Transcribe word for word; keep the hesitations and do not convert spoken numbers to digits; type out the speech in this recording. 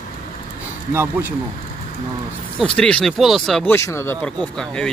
На обочину. На... Ну, встречные полосы, обочина, да, парковка. Я видел.